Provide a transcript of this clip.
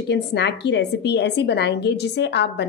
chicken snack की recipe ऐसी बनाएंगे जिसे आप बना